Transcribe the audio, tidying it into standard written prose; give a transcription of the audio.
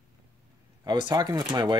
I was talking with my wife.